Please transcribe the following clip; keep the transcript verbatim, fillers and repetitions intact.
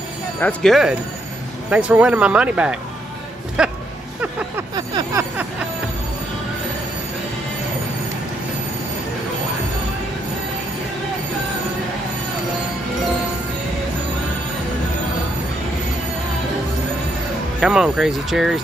That's good. Thanks for winning my money back. Come on, Crazy Cherries.